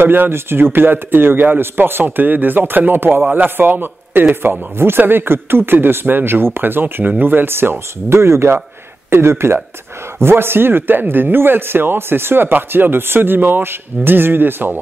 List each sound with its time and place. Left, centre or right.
0.0 s speech: right
8.2 s speech: right